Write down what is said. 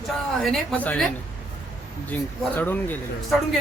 ह्याने मदतीने जिंक चढून गेलेले. चढून गेले.